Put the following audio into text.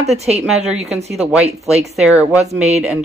The tape measure, you can see the white flakes there. It was made in